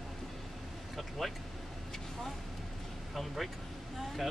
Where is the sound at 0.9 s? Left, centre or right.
Centre.